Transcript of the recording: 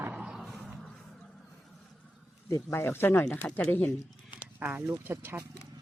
เด็ดใบออกซะหน่อยนะคะ จะได้เห็น ลูกชัดๆ